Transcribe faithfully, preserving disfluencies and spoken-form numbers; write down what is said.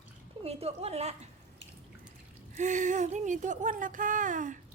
พี่หมีตัวอ้วนละ พี่หมีตัวอ้วนแล้วค่ะ